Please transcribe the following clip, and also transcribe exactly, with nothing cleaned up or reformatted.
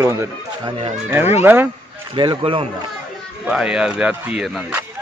ہوندے نیں۔ ہاں جی ہاں جی۔ ایویں ہوندا نا؟ بالکل ہوندا۔ واہ یار، زیادتی ہے ایہناں دی۔